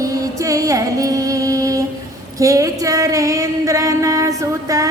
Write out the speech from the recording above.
ಈಚೆಯಲಿ ಖೇಚರೇಂದ್ರನ ಸುತ.